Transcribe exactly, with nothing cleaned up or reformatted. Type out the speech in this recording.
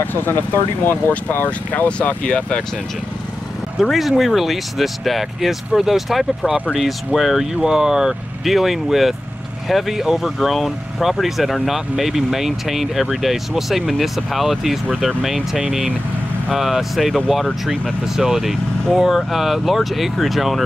Axles and a thirty-one horsepower Kawasaki F X engine. The reason we released this deck is for those type of properties where you are dealing with heavy overgrown properties that are not maybe maintained every day. So we'll say municipalities where they're maintaining, uh, say the water treatment facility, or a large acreage owner.